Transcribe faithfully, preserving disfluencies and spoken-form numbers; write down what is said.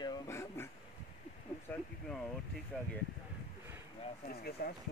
वो ठीक आ गया। इसके सांस।